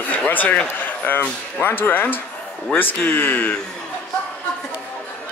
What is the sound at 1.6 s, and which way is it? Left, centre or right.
Speech, left.